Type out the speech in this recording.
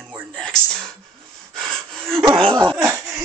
And we're next.